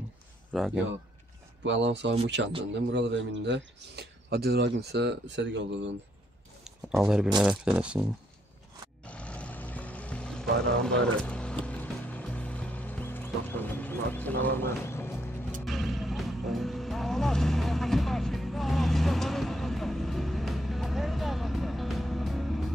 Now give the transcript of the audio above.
Raqim. Yox. Bu Əlam Sayın bu kəndindəndir. Muradov Emində. Hadi Raqim isə Sərgilovdandır. Allah hər birinə rəhmət eləsin. Bayrağın bayrağı. Çox.